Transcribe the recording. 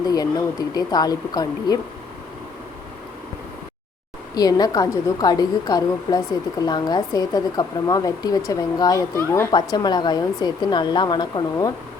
எண்ணெய் ஊற்றிக்கிட்டே தாளிப்புக்காண்டி. எண்ணெய் காஞ்சதும் கடுகு, கருவேப்பிலை சேர்த்துக்கலாங்க. சேர்த்ததுக்கப்புறமா வெட்டி வச்ச வெங்காயத்தையும் பச்சை மிளகாயும் சேர்த்து நல்லா வணக்கணும்.